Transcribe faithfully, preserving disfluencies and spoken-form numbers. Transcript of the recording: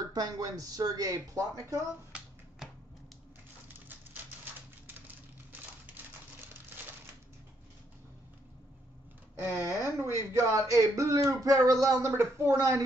Penguins, Sergei Plotnikov. And we've got a blue parallel number to four ninety.